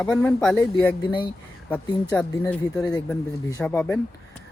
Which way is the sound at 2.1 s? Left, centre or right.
Centre.